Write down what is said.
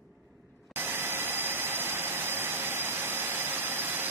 (no speech)